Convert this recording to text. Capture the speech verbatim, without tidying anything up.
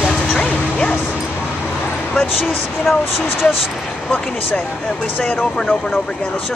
That's a train, yes. But she's, you know, she's just, what can you say? Uh, We say it over and over and over again. It's just.